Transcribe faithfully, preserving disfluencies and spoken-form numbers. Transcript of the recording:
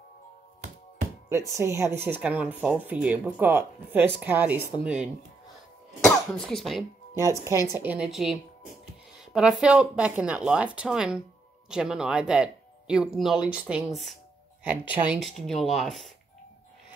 Let's see how this is going to unfold for you. We've got the first card is the moon. Excuse me. Now it's Cancer energy. But I felt back in that lifetime, Gemini, that you acknowledged things had changed in your life.